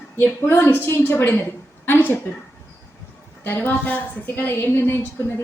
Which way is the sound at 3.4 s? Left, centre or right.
Left.